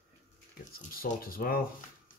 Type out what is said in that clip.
Get some salt as well.